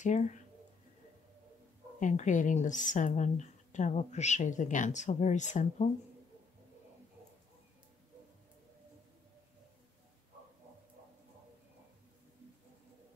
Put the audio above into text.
Here and creating the 7 double crochets again. So very simple.